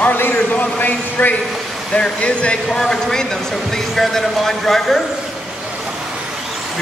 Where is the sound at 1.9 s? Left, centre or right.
Left.